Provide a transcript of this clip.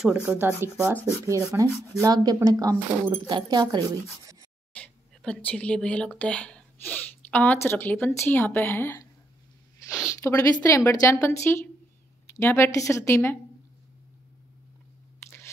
छोड़ कर दादी के पास, फिर अपने लाग गए अपने काम का। और बता क्या करे भाई। पंछी के लिए भैया लगता है आँच रख ली पंछी यहाँ पे है, तो अपने बिस्तरे में बैठ जान पंछी यहाँ बैठी सर्दी में।